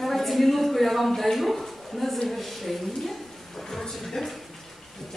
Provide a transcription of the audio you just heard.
Давайте минутку я вам даю на завершение.